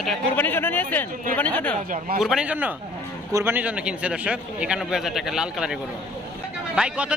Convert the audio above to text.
কুরবানির জন্য নিয়েছেন? কুরবানির জন্য, কুরবানির জন্য, কুরবানির জন্য কিনছে দর্শক 91,000 টাকা লাল কালারের গরু। ভাই কত?